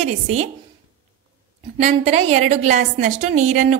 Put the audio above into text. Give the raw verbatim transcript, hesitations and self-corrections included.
ಸೇರಿಸಿ ನಂತರ ಎರಡು ಗ್ಲಾಸ್ನಷ್ಟು ನೀರನ್ನು.